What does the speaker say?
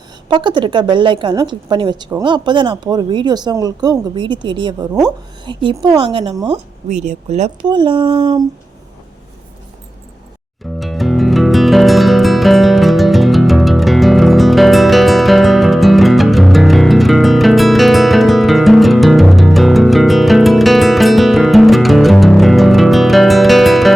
பக்கத்தில் இருக்க bell ஐக்கானும் click பண்ணி வச்சுக்கோங்க. அப்போ தான் நான் போகிற வீடியோஸ் உங்களுக்கு உங்கள் வீடு தேடியே வரும். இப்போ வாங்க நம்ம வீடியோக்குள்ளே போகலாம்.